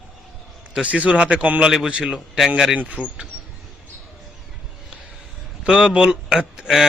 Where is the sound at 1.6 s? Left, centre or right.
Centre.